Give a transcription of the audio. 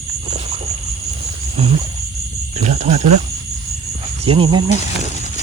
ถือแล้วทั้งนั้นถือแล้ว เสียงนี่แม่นแม่น